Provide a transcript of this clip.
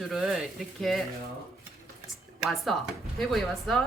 이렇게 와서 대구에 와서.